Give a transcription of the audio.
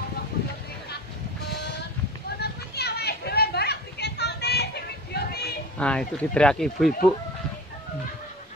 Nah, itu diteriaki ibu-ibu.